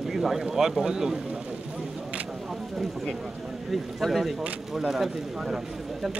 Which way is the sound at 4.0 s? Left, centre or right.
Centre.